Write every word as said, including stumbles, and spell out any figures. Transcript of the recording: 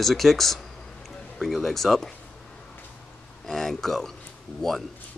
Scissor kicks. Bring your legs up and go. One.